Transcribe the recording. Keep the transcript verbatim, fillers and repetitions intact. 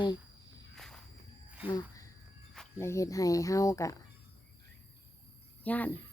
เนาะ และเฮ็ดให้เฮากะ ย้าน